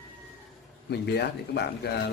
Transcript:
Mình bé thì các bạn.